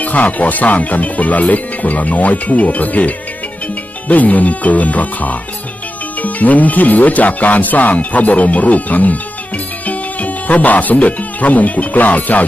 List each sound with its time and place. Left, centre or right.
0.0 s speech: left
4.1 s speech: left